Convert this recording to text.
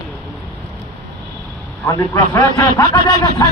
Cross হয়েছে, ফাঁকা জায়গায়।